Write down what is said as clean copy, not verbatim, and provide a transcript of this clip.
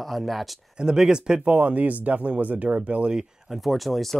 Unmatched. And the biggest pitfall on these definitely was the durability, unfortunately. So